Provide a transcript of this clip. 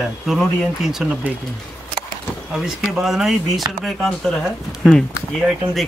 दोनों डिजाइन 390 के हैं। अब इसके बाद ना ये 20 रुपए का अंतर है। ये आइटम।